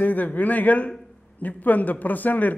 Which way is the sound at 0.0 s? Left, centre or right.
Left.